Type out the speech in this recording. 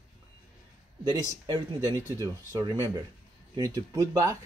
That is everything that you need to do. So remember, you need to put back.